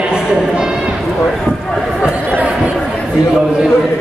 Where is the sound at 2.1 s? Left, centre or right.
Right.